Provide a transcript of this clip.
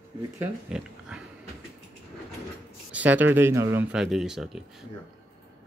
We can? Yeah. Saturday no room, Friday is okay. Yeah.